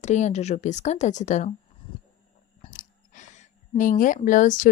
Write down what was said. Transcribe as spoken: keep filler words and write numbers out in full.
Three hundred ருபீஸ்க்கும் தைச்சி தரோம். நீங்கள் ப்ளவுஸ்.